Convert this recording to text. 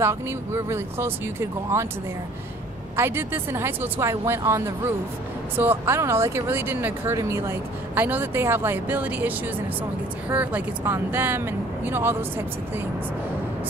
Balcony, we were really close, you could go onto there. I did this in high school too. I went on the roof. So I don't know, like it really didn't occur to me. Like I know that they have liability issues, and if someone gets hurt, like it's on them, and you know, all those types of things.